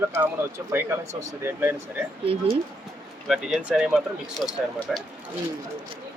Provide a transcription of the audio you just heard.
Common వచ్చే five colours వస్తుంది ఎట్లయినా సరే. ఇలా డిజైన్స్ అనేవి మాత్రం మిక్స్ వస్తాయి అనమాట.